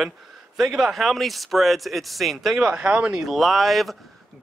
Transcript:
Think about how many spreads it's seen. Think about how many live